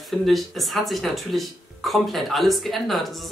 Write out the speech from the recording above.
Finde ich, es hat sich natürlich komplett alles geändert. Es ist